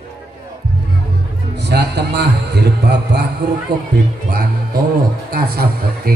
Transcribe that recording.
Satemah jilbabah ngrukup bebantala kasabete.